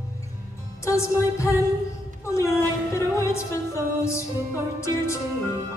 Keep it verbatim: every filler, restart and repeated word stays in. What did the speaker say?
Does my pen only write bitter words for those who are dear to me?